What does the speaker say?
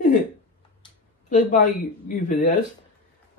Click my new videos.